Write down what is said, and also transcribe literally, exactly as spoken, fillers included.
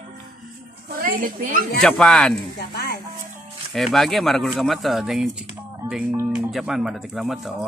Philippines. Japan. Japan. Eh, bagay, maragul ka mata. Deng, deng Japan, madatik la mata. O,